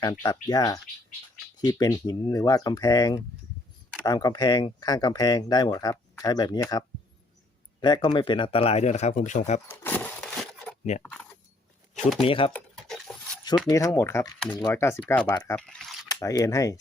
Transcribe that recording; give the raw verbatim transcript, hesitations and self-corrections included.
การตัดหญ้า ที่เป็นหินหรือว่ากำแพง ตามกำแพงข้างกำแพงได้หมดครับ ใช้แบบนี้ครับ และก็ไม่เป็นอันตรายด้วยนะครับคุณผู้ชมครับ เนี่ย ชุดนี้ครับ ชุดนี้ทั้งหมดครับหนึ่งร้อยเก้าสิบเก้า บาทครับ สายเอ็นให้